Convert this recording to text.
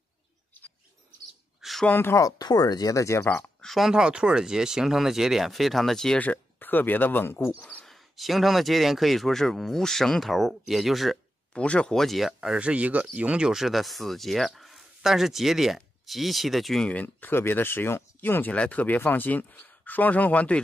双套兔耳结的结法，双套兔耳结形成的节点非常的结实，特别的稳固，形成的节点可以说是无绳头，也就是不是活结，而是一个永久式的死结。但是节点极其的均匀，特别的实用，用起来特别放心。双绳环对。